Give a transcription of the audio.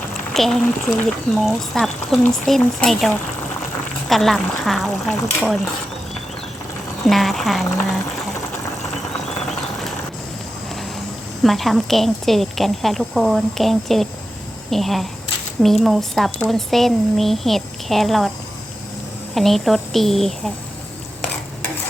แกงจืดหมูสับวุ้นเส้นใส่ดอก กะหล่ำขาวค่ะทุกคน น่าทานมากค่ะ มาทำแกงจืดกันค่ะทุกคน แกงจืด นี่ค่ะ มีหมูสับวุ้นเส้น มีเห็ดแครอท อันนี้รสดีค่ะ